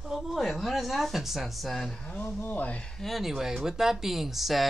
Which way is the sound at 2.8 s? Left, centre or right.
Centre.